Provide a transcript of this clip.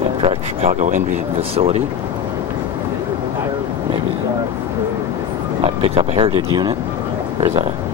Amtrak Chicago Indian facility. Maybe might pick up a heritage unit. There's a